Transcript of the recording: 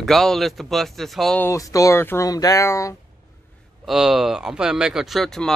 The goal is to bust this whole storage room down. I'm gonna make a trip to my